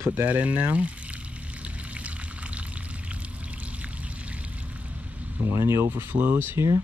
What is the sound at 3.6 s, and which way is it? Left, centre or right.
Pour, right.